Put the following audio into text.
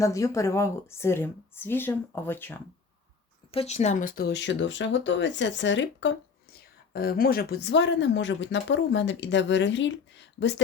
Надаю перевагу сирим, свіжим овочам. Почнемо з того, що довше готується, це рибка. Може бути зварена, може бути на пару, у мене йде виригріль.